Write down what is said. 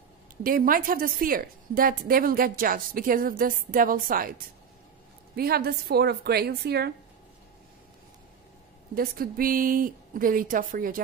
They might have this fear that they will get judged because of this devil side. We have this Four of Grails here. This could be really tough for you,